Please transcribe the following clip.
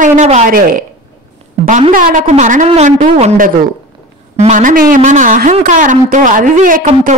వారే. బంధాలకు మరణం అంటూ ఉండదు. మనమే మన అహంకారంతో అవివేకంతో.